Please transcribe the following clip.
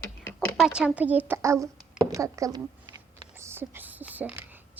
Hoppa, çanta gitti, alıp takalım. Süpsüsü.